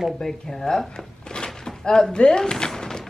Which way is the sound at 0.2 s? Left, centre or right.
Centre.